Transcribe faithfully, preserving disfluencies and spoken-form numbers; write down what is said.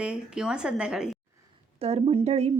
किंवा संध्याकाळी. तर मंडळी.